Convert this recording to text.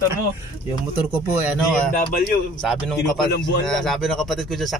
Motor mo. Yung motor ko po, eh, ano, BMW. Sabi nung kapatid ko dyan sa